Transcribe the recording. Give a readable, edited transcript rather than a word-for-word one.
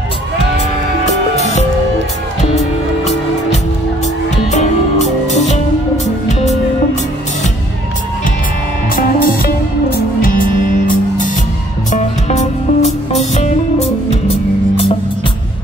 (no speech)